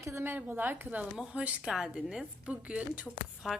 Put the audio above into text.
Herkese merhabalar, kanalıma hoş geldiniz. Bugün çok farklı